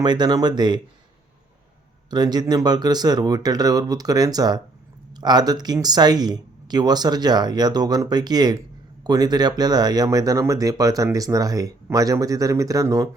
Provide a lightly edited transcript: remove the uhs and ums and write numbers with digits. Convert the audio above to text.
मैदानामध्ये रणजित निंबाळकर सर व विठ्ठल ड्रायव्हर बुतकर यांचा आदत किंग साई किंवा सर्जा या दोघांपैकी एक कोणीतरी आपल्याला या मैदानामध्ये पळताना दिसणार आहे. माझ्या मते तर मित्रांनो.